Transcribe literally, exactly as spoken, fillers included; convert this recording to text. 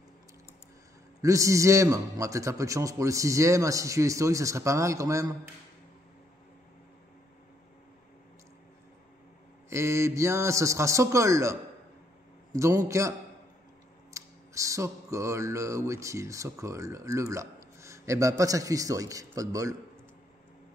Le sixième, on a peut-être un peu de chance pour le sixième, un circuit historique, ça serait pas mal quand même. Eh bien, ce sera Sokol. Donc, Sokol, où est-il? Sokol, le voilà. Eh ben, pas de circuit historique, pas de bol.